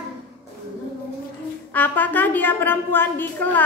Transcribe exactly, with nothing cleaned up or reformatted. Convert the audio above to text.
Apakah dia perempuan di kelas?